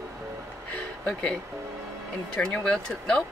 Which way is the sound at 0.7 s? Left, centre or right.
Left.